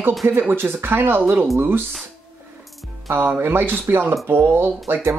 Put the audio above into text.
Ankle pivot, which is kind of a little loose. It might just be on the ball, like there